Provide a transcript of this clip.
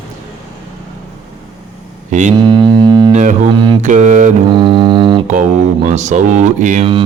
ഇന്നഹും കാനൂ ഖൗമ സൗഇൻ.